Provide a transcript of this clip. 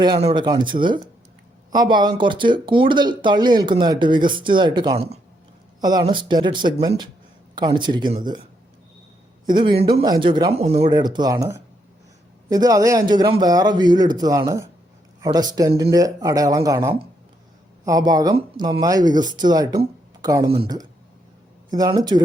ആണ് ഇവിടെ കാണിച്ചത്. ആ ഭാഗം കുറച്ച് കൂടുതൽ തള്ളി നിൽക്കുന്നതായിട്ട്, വികസിച്ചതായിട്ട് കാണും. അതാണ് സ്റ്റെൻറ്റഡ് സെഗ്മെൻറ്റ് കാണിച്ചിരിക്കുന്നത്. ഇത് വീണ്ടും ആൻജിയോഗ്രാം ഒന്നുകൂടെ എടുത്തതാണ്. ഇത് അതേ ആൻജിയോഗ്രാം വേറെ വ്യൂവിലെടുത്തതാണ്. അവിടെ സ്റ്റെൻറ്റിൻ്റെ അടയാളം കാണാം. ആ ഭാഗം നന്നായി വികസിച്ചതായിട്ടും കാണുന്നുണ്ട്. ഇതാണ്.